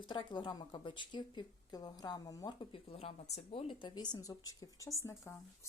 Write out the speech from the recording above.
1,5 кг кабачків, пів кілограма моркви, пів кілограма цибулі та 8 зубчиків часника.